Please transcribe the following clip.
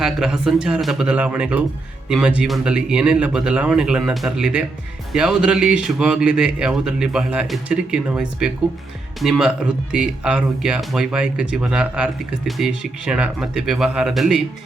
ಗ್ರಹ ಸಂಚಾರದ ಬದಲಾವಣೆಗಳು ನಿಮ್ಮ ಜೀವನದಲ್ಲಿ ಏನೆಲ್ಲ ಬದಲಾವಣೆಗಳನ್ನು ತರಲಿದೆ, ಯಾವುದರಲ್ಲಿ ಶುಭವಾಗಲಿದೆ, ಯಾವುದರಲ್ಲಿ ಬಹಳ ಎಚ್ಚರಿಕೆಯನ್ನು ವಹಿಸಬೇಕು, ನಿಮ್ಮ ವೃತ್ತಿ, ಆರೋಗ್ಯ, ವೈವಾಹಿಕ ಜೀವನ, ಆರ್ಥಿಕ ಸ್ಥಿತಿ, ಶಿಕ್ಷಣ ಮತ್ತು ವ್ಯವಹಾರದಲ್ಲಿ.